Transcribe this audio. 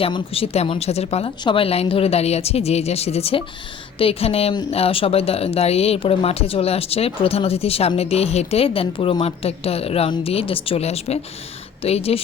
যেমন খুশি তেমন সাজের পালা। সবাই লাইন ধরে দাঁড়িয়ে আছে, যে যা সেজেছে। তো এখানে সবাই দাঁড়িয়ে এরপরে মাঠে চলে আসছে। প্রধান অতিথির সামনে দিয়ে হেঁটে দেন পুরো মাঠটা একটা রাউন্ড দিয়ে জাস্ট চলে আসবে। তো এই যে।